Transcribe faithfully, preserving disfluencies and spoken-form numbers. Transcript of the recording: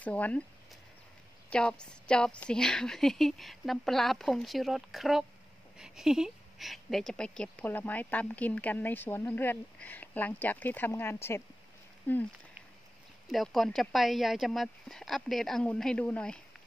สวน จอบจอบเสีย น้ำปลาผงชูรสครบ เดี๋ยวจะไปเก็บผลไม้ตามกินกันในสวนเพื่อนๆหลังจากที่ทำงานเสร็จ อืม เดี๋ยวก่อนจะไปยายจะมาอัปเดตองุ่นให้ดูหน่อย